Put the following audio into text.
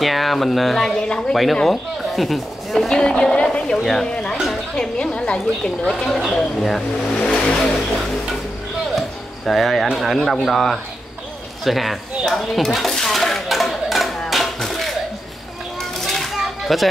Nha, mình là vậy là không có quậy nước uống. Thì dư dư đó, ví dụ như nãy mà thêm miếng nữa là dư chừng nửa chén nước đường. Dạ. Trời ơi, ảnh đông đo Sơn Hà. Có.